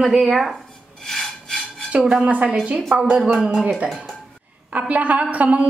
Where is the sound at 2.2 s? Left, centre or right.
Right.